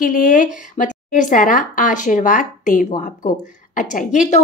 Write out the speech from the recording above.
के लिए मतलब ढेर सारा आशीर्वाद दें वो आपको। अच्छा, ये तो।